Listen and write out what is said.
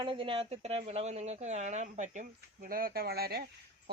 ഇതിനകത്ത് ഇത്ര വിളവ് നിങ്ങൾക്ക് കാണാൻ പറ്റും. വിളവൊക്കെ വളരെ.